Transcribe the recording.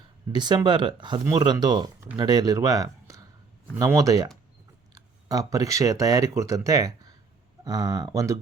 December 13ರಂದು ನಡೆಯಲಿರುವ ನವೋದಯ ಪರೀಕ್ಷೆಯ ತಯಾರಿ ಕುರಿತಂತೆ ಒಂದು.